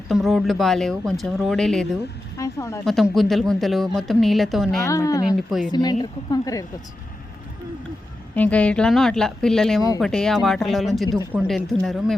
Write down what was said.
మొత్తం రోడ్లు బాగాలేవు, కొంచెం రోడే లేదు, మొత్తం గుంతలు గుంతలు, మొత్తం నీళ్ళతో ఉన్నాయి అన్నమాట, నిండిపోయి ఉన్నాయి. ఇంకా ఎట్లానో అట్లా పిల్లలేమో ఒకటి ఆ వాటర్లో నుంచి దుంకుంటూ వెళ్తున్నారు. మేము.